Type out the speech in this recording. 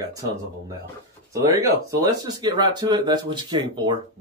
Got tons of them now. So there you go. So let's just get right to it. That's what you came for.